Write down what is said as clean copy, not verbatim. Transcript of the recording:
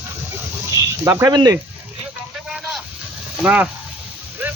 ডাব খাইবেন নি? না।